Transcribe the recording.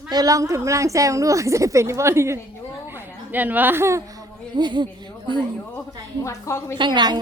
เออลองขึ้นมานั่งแซ่มึงดู ใส่เป็นอยู่บ่นี่ เป็นอยู่ข่อยนะ ยันว่า เป็นอยู่บ่ได้อยู่มัดคอก็ไม่ ข้างหลัง